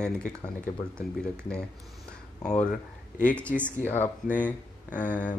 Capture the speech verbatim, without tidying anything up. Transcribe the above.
यानी कि खाने के बर्तन भी रखने हैं। और एक चीज़ की आपने।